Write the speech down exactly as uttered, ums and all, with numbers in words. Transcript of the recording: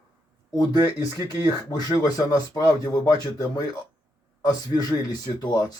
У Д і скільки їх лишилося насправді, ви бачите, ми освіжили ситуацію.